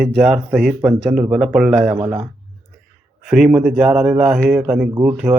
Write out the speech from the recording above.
जार सहित 95 रुपयाला पडला आहे आम्हाला. फ्रीमध्ये जार आलेला आहे आणि गूळ ठेवा.